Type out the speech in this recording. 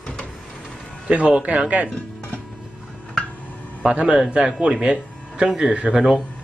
最后盖上盖子，把它们在锅里面蒸至10分钟。